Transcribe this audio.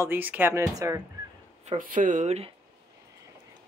All these cabinets are for food.